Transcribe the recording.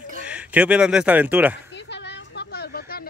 ¿Qué opinan de esta aventura? Aquí se ve un poco del volcán.